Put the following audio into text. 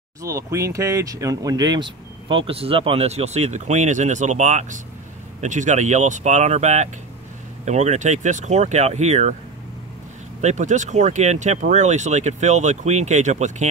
There's a little queen cage, and when James focuses up on this, you'll see the queen is in this little box, and she's got a yellow spot on her back. And we're going to take this cork out here. They put this cork in temporarily so they could fill the queen cage up with